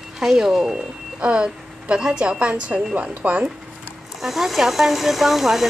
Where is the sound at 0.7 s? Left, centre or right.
Right.